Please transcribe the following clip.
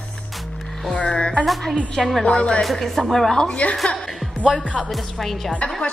Or I love how you generalized and took it somewhere else. Yeah. Woke up with a stranger. I have a question.